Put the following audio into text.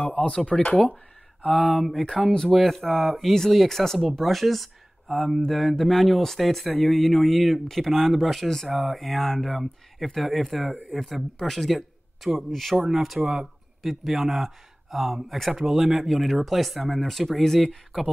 Also pretty cool. It comes with easily accessible brushes. The manual states that you need to keep an eye on the brushes, and if the brushes get too short enough to be on a acceptable limit, you'll need to replace them, and they're super easy. A couple